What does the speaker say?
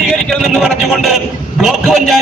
സ്വീകരിക്കണമെന്ന് പറഞ്ഞുകൊണ്ട് ബ്ലോക്ക് പഞ്ചായത്ത്.